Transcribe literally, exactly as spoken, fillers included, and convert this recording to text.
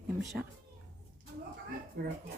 ನಿಮಿಷ.